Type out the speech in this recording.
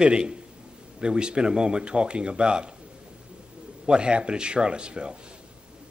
Fitting that we spend a moment talking about what happened at Charlottesville.